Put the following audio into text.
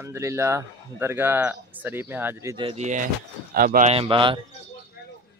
अल्हम्दुलिल्लाह दरगाह शरीफ में हाज़िरी दे दिए, अब आए हैं बाहर।